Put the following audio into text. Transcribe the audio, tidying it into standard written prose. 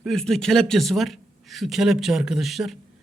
Ve üstünde kelepçesi var. Şu kelepçe arkadaşlar.